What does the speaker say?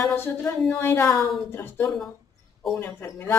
Nosotros no era un trastorno o una enfermedad.